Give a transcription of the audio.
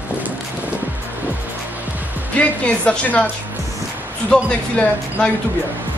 Pięknie jest zaczynać cudowne chwile na YouTubie.